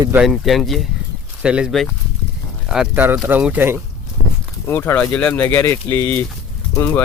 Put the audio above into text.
ભાઈ ત્યાં જઈએ. શૈલેષભાઈ, આ તારો તારા ઉઠ્યા, ઉઠાડવા જેલે એમને ઘેર એટલી ઊંઘ.